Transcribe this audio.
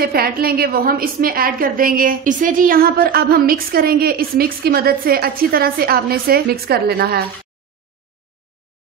फेंट लेंगे, वो हम इसमें ऐड कर देंगे। इसे जी यहाँ पर अब हम मिक्स करेंगे। इस मिक्स की मदद से अच्छी तरह से आपने इसे मिक्स कर लेना है।